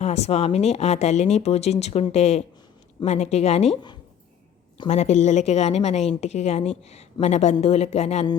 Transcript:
ఆ స్వామిని, ఆ తల్లిని పూజించుకుంటే మనకి కానీ, మన పిల్లలకి కానీ, మన ఇంటికి కానీ, మన బంధువులకి కానీ.